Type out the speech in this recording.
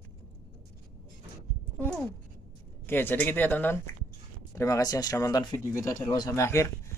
Oke, jadi gitu ya teman-teman. Terima kasih yang sudah menonton video kita dari awal sampai akhir.